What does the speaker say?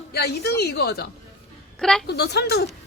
야, 2등이 이거 하자. 그래. 그럼 너 3등.